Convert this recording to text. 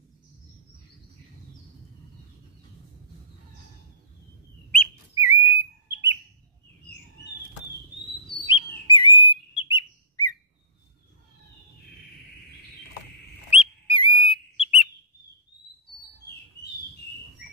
(no speech)